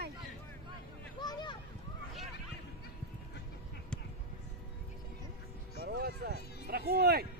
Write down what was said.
Бороться! Страхуй!